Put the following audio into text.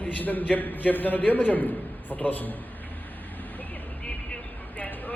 Cepten ödeyemeyeceğim mi faturasını? Hayır, ödeyebiliyorsunuz yani.